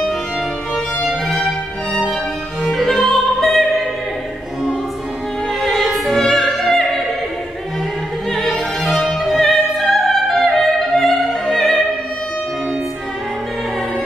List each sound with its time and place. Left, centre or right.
2.7 s opera: centre
5.6 s opera: centre
9.2 s opera: centre